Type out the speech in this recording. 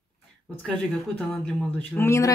Вот скажи, какой талант для молодого человека? Мне нравится.